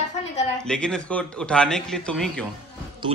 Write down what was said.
लेकिन इसको उठाने के लिए तुम ही क्यों?